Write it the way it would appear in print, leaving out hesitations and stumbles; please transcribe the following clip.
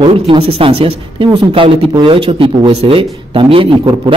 Por últimas instancias, tenemos un cable tipo B8, tipo USB, también incorporado.